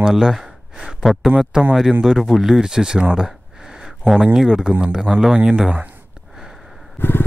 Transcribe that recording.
നല്ല പട്ടുമെത്ത മാതിരി എന്തോ ഒരു പുല്ല് വിരിച്ച് വെച്ചിരുന്നു അവിടെ, ഉണങ്ങി കിടക്കുന്നുണ്ട്. നല്ല ഭംഗിയുണ്ട് കാണാൻ.